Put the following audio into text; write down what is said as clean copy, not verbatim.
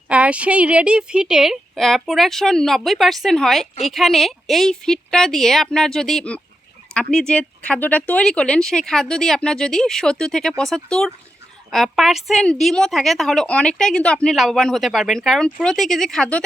সেই রেডি ফিটের প্রোডাকশন 90% হয়। এখানে এই ফিডটা দিয়ে আপনার যদি আপনি যে খাদ্যটা তৈরি করলেন সেই খাদ্য দিয়ে আপনার যদি 70 থেকে 75% ডিমও থাকে তাহলে অনেকটাই কিন্তু আপনি লাভবান হতে পারবেন। কারণ প্রতি কেজি খাদ্যতে